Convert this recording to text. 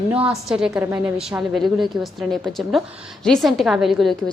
ఎన్నో ఆశ్చర్యకరమైన విషయాలు వెలుగులోకి వస్తున్న నేపథ్యంలో రీసెంట్గా వెలుగులోకి.